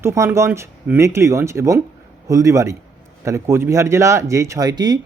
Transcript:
তুফানগঞ্জ, মেখলিগঞ্জ এবং হলদিবাড়ি। তাহলে কোচবিহার জেলা যেই 6টি